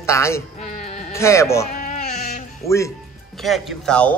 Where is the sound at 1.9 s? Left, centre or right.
Left.